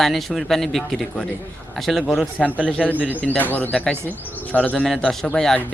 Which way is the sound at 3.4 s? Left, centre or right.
Left.